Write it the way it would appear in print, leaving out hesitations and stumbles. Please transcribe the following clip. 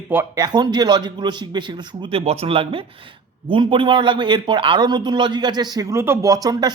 এখন যে লজিকগুলো শিখবে সেগুলো শুরুতে বচন লাগবে, গুণ পরিমাণও লাগবে। এরপর আরও নতুন লজিক আছে, সেগুলো তো বচনটা।